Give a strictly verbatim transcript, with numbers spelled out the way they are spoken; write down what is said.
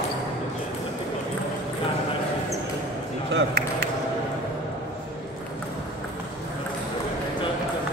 Serve.